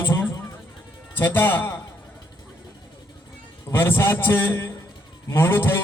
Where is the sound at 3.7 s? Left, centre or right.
Left.